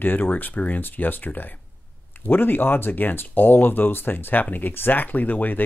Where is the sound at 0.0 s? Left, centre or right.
Left.